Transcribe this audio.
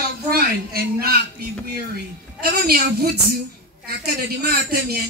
Run and not be weary. Ebe miaʋu du gake ɖeɖi mate mia.